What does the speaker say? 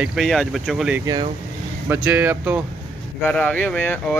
Bike पे ही आज बच्चों को लेके आया हूँ। बच्चे अब तो घर आ गए हुए हैं और।